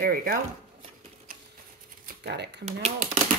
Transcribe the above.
There we go. Got it coming out.